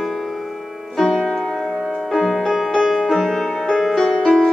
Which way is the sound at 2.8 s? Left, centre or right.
Centre.